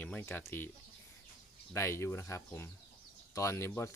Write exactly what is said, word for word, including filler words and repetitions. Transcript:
มันก็สิ ได้อยู่นะครับผม ตอนนี้บ่